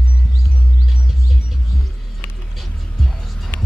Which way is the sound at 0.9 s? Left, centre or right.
Centre.